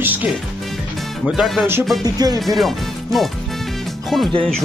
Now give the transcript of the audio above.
Мы так-то вообще по пятере берем. Ну, хули у тебя нечего.